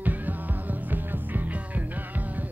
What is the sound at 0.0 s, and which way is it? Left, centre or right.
Music, right.